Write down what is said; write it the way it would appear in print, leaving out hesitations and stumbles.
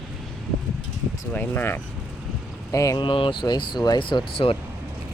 สวยมาก แตงโมสวยๆ สดๆ